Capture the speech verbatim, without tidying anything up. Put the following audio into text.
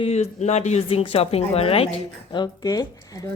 Not using chopping board, I don't right? Like. Okay. I don't.